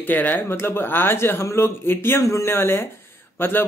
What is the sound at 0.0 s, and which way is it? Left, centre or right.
Speech, left.